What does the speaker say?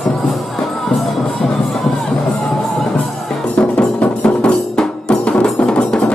(no speech)